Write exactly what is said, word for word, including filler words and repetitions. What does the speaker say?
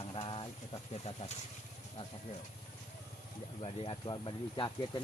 Rai eta kieu teh atas kieu. Bade atuh bade dicakit.